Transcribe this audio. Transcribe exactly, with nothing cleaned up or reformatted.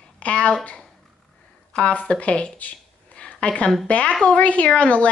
out, off the page. I come back over here on the left.